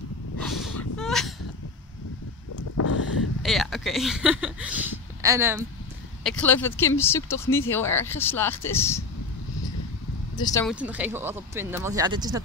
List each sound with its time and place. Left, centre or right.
0.4 s a sound: centre
2.8 s a sound: left
3.4 s speech: centre
6.2 s speech: centre
10.3 s speech: centre
10.7 s speech: centre